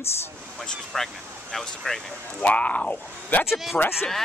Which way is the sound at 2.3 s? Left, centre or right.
Left.